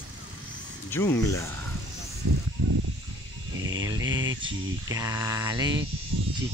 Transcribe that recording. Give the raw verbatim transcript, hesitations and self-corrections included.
Giungla. E le cicale.